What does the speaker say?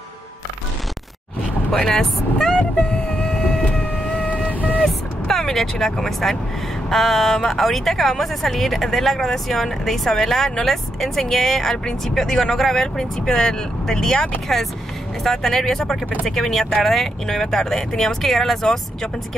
Buenas tardes, familia chula, ¿cómo están? Ahorita acabamos de salir de la graduación de Isabela. No les enseñé al principio, digo, no grabé al principio del día because estaba tan nerviosa porque pensé que venía tarde y no iba tarde. Teníamos que llegar a las 2, yo pensé que